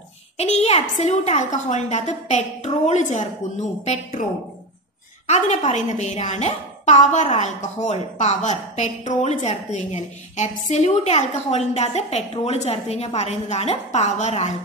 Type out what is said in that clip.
ഇനി ഈ അബ്സല്യൂട്ട് ആൽക്കഹോളിന്റെ അകത്ത് പെട്രോൾ ചേർക്കുന്നു, പെട്രോൾ, അതിനെ പറയുന്ന പേരാണ് power alcohol. Power, petrol ചേർത്ത് കഴിഞ്ഞാൽ, അബ്സല്യൂട്ട് ആൽക്കഹോളിന്റെ അകത്ത് പെട്രോൾ ചേർത്ത് കഴിഞ്ഞാൽ പറയുന്നതാണ് പവർ ആൽക്കഹോൾ.